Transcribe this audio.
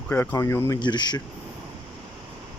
Kaya Kanyonu'nun girişi.